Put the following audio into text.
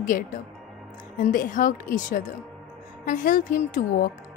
Get up, and they hugged each other and helped him to walk.